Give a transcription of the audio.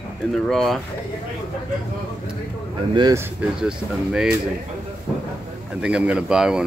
In the raw. And this is just amazing. I think I'm gonna buy one.